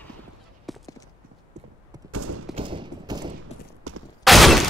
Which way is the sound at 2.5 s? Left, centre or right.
Centre.